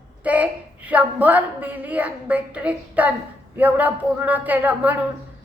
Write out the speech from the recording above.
ते 100 million metric ton एवढं पूर्ण केलं म्हणून.